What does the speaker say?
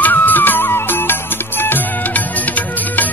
(no speech)